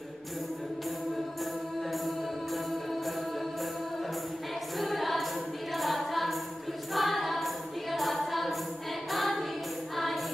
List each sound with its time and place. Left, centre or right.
4.7 s choir: centre
5.8 s a capella: centre
6.9 s choir: centre